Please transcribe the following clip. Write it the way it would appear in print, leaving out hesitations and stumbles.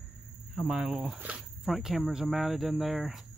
How my little front cameras are mounted in there.